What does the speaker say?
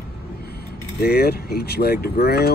Dead, each leg to ground.